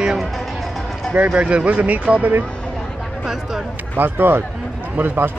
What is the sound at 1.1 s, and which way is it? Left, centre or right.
Speech, right.